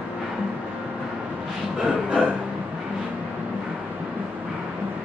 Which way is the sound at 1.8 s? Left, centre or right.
Centre.